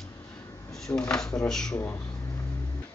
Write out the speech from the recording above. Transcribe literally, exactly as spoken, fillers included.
Все у нас хорошо.